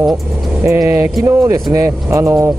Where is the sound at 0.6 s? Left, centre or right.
Right.